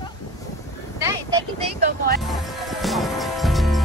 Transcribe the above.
Nei, det er ikke det går.